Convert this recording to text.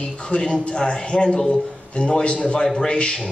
Couldn't handle the noise and the vibration.